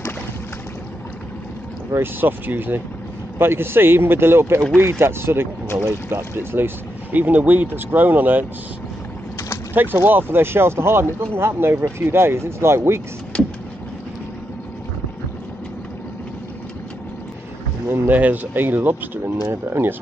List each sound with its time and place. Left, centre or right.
1.9 s speech: right
9.8 s speech: right
13.3 s vehicle: centre
17.8 s speech: right